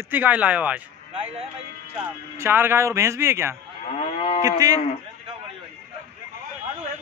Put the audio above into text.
कितनी गाय लाए हो आज? गाय लाए भाई चार। चार गाय और भैंस भी है क्या? कितनी?